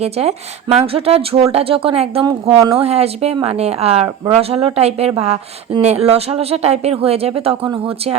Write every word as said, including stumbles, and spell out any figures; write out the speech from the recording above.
যায়। মাংসটার ঝোলটা যখন একদম ঘন হয়ে আসবে, মানে আর রসালো টাইপের বা লসা লসা টাইপের হয়ে যাবে, তখন হচ্ছে।